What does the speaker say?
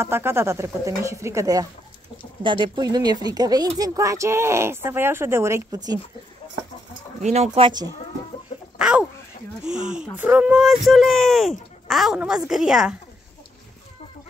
Atacat data trecută, mi-e și frică de ea. Dar de pui nu mi-e frică. Veniți încoace! Să vă iau și eu de urechi puțin. Vino încoace. Au! Frumosule! Au, nu mă zgâria!